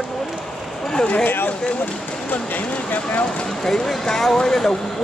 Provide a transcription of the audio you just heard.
Quýnh đường hiểm. Cao bên chị nó cao cao. Chị mới cao cái lùn.